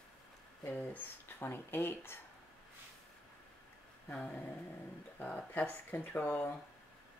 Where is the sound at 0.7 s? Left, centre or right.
Left.